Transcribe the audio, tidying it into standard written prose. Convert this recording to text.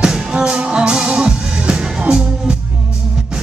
Oh.